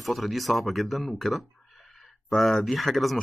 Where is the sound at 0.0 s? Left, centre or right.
Centre.